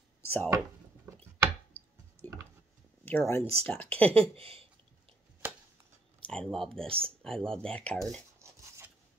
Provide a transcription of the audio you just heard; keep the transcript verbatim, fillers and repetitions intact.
So you're unstuck. I love this. I love that card.